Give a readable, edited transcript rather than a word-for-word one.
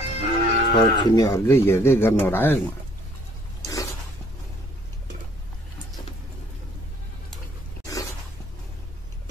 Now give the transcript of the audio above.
छिमेकीहरूले हेर्दै गर्नु होला है।